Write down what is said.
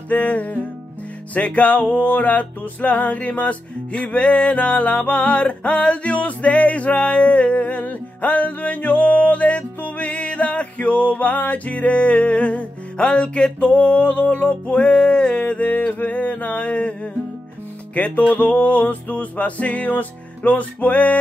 Seca ahora tus lágrimas y ven a alabar al Dios de Israel, al dueño de tu vida, Jehová Jireh, al que todo lo puede, ven a él, que todos tus vacíos los puede.